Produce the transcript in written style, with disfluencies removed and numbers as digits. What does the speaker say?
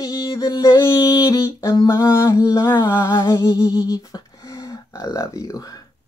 Be the lady of my life. I love you.